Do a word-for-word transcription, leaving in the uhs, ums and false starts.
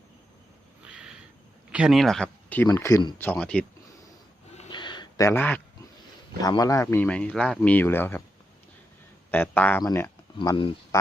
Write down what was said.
แค่นี้แหละครับ ที่มันขึ้นสองอาทิตย์ แต่ราก ถามว่ารากมีไหมรากมีอยู่แล้วครับ แต่ตามันเนี่ย มันตา